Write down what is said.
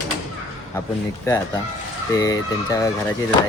आपण निघतोय आता, ते त्यांच्या घराच्या इथे.